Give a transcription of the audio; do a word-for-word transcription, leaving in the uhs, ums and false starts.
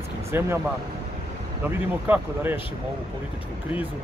Zemljama, da vidimo kako da rešimo ovu političku krizu.